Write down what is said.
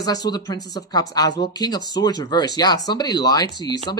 I saw the Princess of Cups as well. King of Swords reverse. Yeah, somebody lied to you. Somebody